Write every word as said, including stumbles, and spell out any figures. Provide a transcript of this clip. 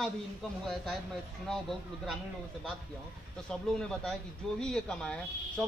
भी इनकम हुआ है, शायद मैं सुना हूँ, बहुत ग्रामीण लोगों से बात किया हूँ तो सब लोगों ने बताया कि जो भी ये कमाए हैं सब।